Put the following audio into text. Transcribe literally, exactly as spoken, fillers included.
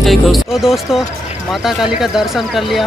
तो दोस्तों माता काली का दर्शन कर लिया।